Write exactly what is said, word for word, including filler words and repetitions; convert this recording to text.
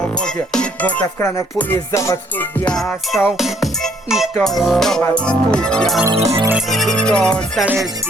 Wodzie. Woda w kranach płynie, zobacz, studia są. I to zobacz, studia. To znaleźli.